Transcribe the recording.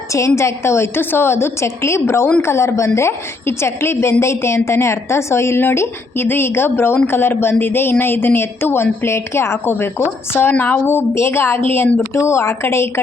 Change ಆಗ್ತಾ ಹೋಯ್ತು. So ಅದು ಚಕ್ಲಿ ಬ್ರೌನ್ ಕಲರ್ ಬಂದರೆ ಈ ಚಕ್ಲಿ ಬೆಂದೈತೆ ಅಂತಲೇ ಅರ್ಥ. ಸೊ ಇಲ್ಲಿ ನೋಡಿ, ಇದು ಈಗ ಬ್ರೌನ್ ಕಲರ್ ಬಂದಿದೆ. ಇನ್ನು ಇದನ್ನ ಎತ್ತು ಒಂದು ಪ್ಲೇಟ್ಗೆ ಹಾಕೋಬೇಕು. ಸೊ ನಾವು ಬೇಗ ಆಗಲಿ ಅಂದ್ಬಿಟ್ಟು ಆ ಕಡೆ ಈ ಕಡೆ.